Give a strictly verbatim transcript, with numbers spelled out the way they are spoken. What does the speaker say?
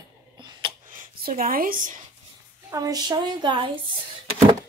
So guys, I'm gonna show you guys.